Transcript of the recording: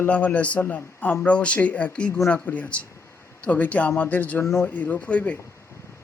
আলাইহি সাল্লাম, আমরাও সেই একই গুনাহ করিয়াছি, তবে কি আমাদের জন্য এরূপ হইবে?